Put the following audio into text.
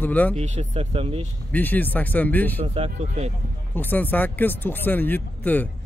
Bilan 585 585 98 97. 98 97.